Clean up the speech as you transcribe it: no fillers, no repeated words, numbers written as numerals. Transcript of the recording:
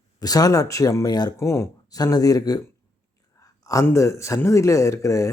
விசாலாட்சி அம்மையாருக்கும் சன்னதி இருக்குது. அந்த சன்னதியில் இருக்கிற.